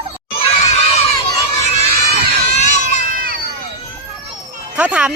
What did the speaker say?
เขาถาม